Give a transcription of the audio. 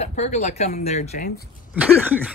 That pergola coming there, James.